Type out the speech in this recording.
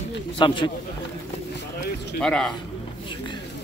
Samczyk. Para.